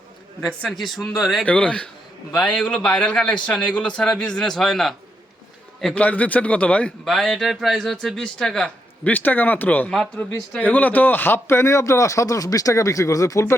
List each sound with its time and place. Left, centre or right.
0.8 s speech: centre
1.5 s a man's voice: centre
5.9 s a man's voice: left
7.0 s a man's voice: centre
9.0 s a man's voice: left